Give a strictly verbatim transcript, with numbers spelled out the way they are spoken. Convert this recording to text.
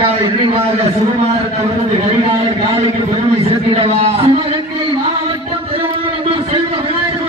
நினைவாக சுகுமாரன் அவரது கரிகாலன் காலைக்கு பெருமை சேர்த்திடவா? சிவகங்கை மாவட்டம் திருவாரூர் செல்வ விநாயகர்.